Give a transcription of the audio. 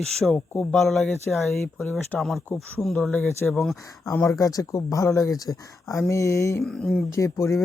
দৃশ্য খুব ভালো লেগেছে আর এই পরিবেশটা আমার খুব সুন্দর লেগেছে এবং আমার কাছে খুব ভালো লেগেছে। আমি এই যে পরিবেশ।